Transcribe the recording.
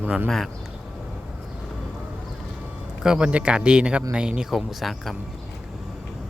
ำนวนมาก ก็บรรยากาศดีนะครับในนิคมอุตสาหกรรม